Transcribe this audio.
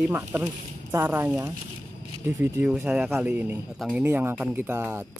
Simak terus caranya di video saya kali ini. Batang ini yang akan kita